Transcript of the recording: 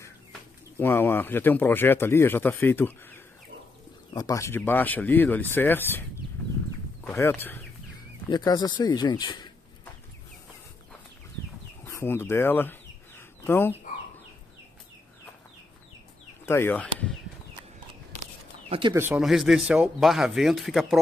Já tem um projeto ali, já está feito a parte de baixo ali do alicerce, correto? E a casa é essa aí, gente. O fundo dela. Então, tá aí, ó. Aqui, pessoal, no residencial Barra Vento, fica